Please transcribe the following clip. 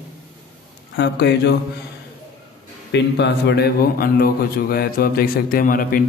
आपका ये जो पिन पासवर्ड है वो अनलॉक हो चुका है। तो आप देख सकते हैं हमारा पिन।